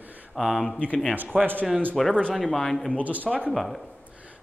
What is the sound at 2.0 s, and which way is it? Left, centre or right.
Speech, centre.